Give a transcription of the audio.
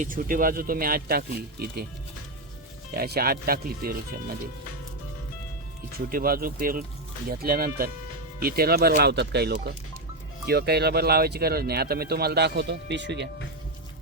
ही छोटी बाजू तुम्ही आत टाकली इथे, ही अशी आत टाकली पेरूच्या मध्ये. ही छोटी बाजू पेरू घेतल्यानंतर इथे रबर लावतात काही लोक, किंवा काही रबर लावायची गरज नाही. आता मी तुम्हाला दाखवतो, पिशवी घ्या.